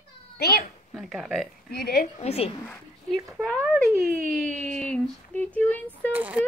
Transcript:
Dang it. I got it. You did? Let me see. You're crawling. You're doing so